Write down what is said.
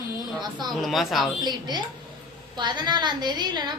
3 மாசம். 3 மாசம் ஆகுது. கம்ப்ளீட்டு. 14ஆம் தேதி இல்லைன்னா.